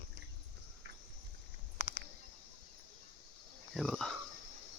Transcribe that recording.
हे बघा.